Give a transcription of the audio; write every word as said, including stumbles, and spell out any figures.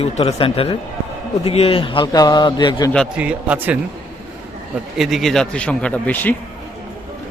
উত্তরা সেন্টারের ওদিকে হালকা দু একজন যাত্রী আছেন, বাট এদিকে যাত্রীর সংখ্যাটা বেশি।